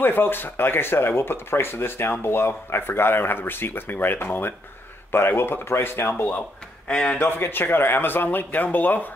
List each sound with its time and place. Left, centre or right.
0.0 s speech: left
6.9 s speech: left
7.3 s speech: left